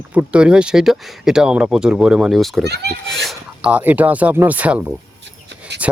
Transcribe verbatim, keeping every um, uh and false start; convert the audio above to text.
Food তৈরি হয় সেইটা, এটাও আমরা প্রচুর পরিমাণে ইউজ করে থাকি। আর এটা আছে আপনার স্যালভো।